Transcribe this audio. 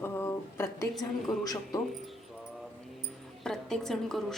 प्रत्येकजण करू शकतो, प्रत्येकजण करू.